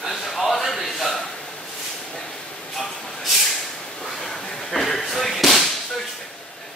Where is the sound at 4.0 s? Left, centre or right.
Centre.